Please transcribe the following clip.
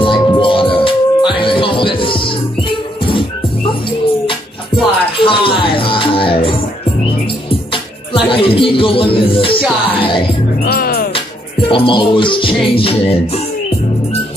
Like water. I encompass. I fly high. Like an eagle in the sky. I'm always changing.